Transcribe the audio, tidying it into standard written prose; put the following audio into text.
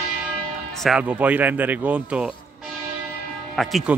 Salvo poi rendere conto a chi.